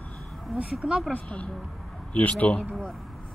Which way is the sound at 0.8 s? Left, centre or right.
Centre.